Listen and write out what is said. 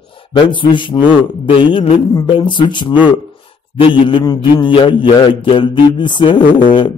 Ben suçlu değilim, ben suçlu değilim, dünyaya geldim ise.